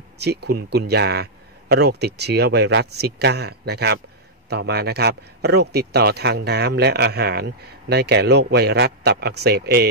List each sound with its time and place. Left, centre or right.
0.2 s speech: right